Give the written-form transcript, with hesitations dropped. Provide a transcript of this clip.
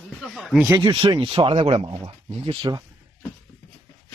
你先去吃，你吃完了再过来忙活。你先去吃吧。